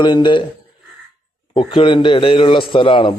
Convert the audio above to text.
പൊക്കുകളിന്റെ ഇടയിലുള്ള സ്ഥലമാണ്.